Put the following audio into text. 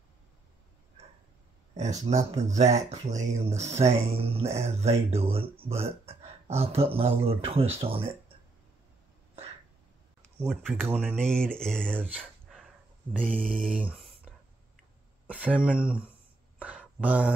It's not exactly the same as they do it, but I'll put my little twist on it. What you're going to need is the cinnamon bun.